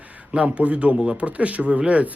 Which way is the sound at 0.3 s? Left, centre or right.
Right.